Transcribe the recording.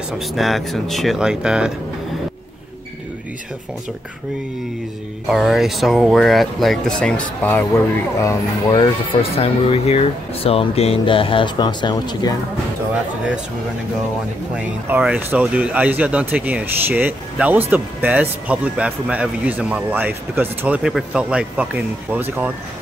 Some snacks and shit like that. Dude, these headphones are crazy. Alright, so we're at like the same spot where we were the first time we were here. So I'm getting the hash brown sandwich again. So after this, we're gonna go on the plane. Alright, so dude, I just got done taking a shit. That was the best public bathroom I ever used in my life because the toilet paper felt like fucking, what was it called?